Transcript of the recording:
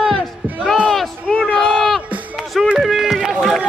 3, 2, 1, Sullivan.